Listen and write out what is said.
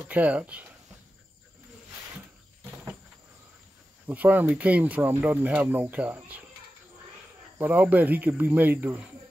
Cats. The farm he came from doesn't have no cats. But I'll bet he could be made to